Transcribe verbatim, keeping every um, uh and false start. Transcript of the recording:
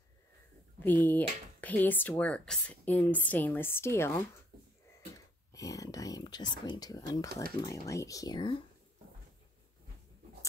The paste works in stainless steel. And I am just going to unplug my light here.